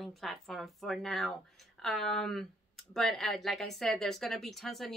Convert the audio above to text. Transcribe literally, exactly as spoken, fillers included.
Platform for now. Um, but uh, like I said, there's gonna be tons of new